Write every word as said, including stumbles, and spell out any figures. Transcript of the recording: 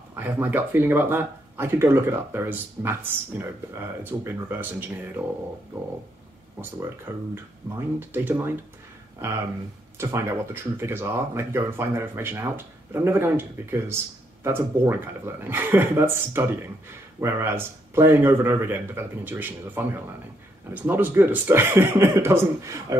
I have my gut feeling about that. I could go look it up. There is maths, you know, uh, it's all been reverse engineered or, or, or what's the word, code mined, data mined, um, to find out what the true figures are. And I could go and find that information out, but I'm never going to, because that's a boring kind of learning. That's studying. Whereas playing over and over again, developing intuition is a fun kind of learning. And it's not as good as studying. It doesn't, I